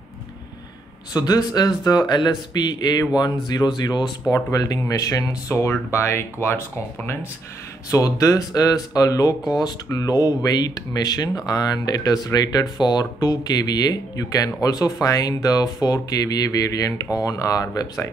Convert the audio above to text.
So this is the LSP A100 spot welding machine sold by Quartz Components. So this is a low cost, low weight machine and it is rated for 2 kVA. You can also find the 4 kVA variant on our website.